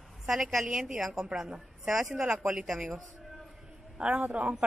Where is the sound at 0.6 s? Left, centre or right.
Centre.